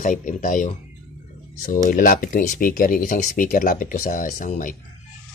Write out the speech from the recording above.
Type M tayo. So ilalapit ko yung speaker, yung isang speaker lapit ko sa isang mic.